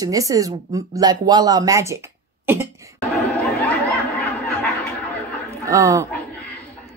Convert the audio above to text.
This is like voila magic.